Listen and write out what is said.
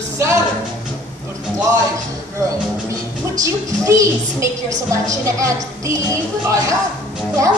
Saturn, but why for a girl for me? Would you please make your selection and leave? I have. Well,